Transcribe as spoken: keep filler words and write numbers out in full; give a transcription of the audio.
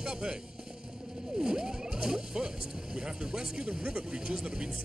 Guppy. First, we have to rescue the river creatures that have been.